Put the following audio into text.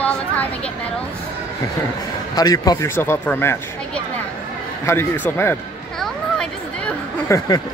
All the time I get medals. How do you pump yourself up for a match? I get mad. How do you get yourself mad? I don't know, I just do.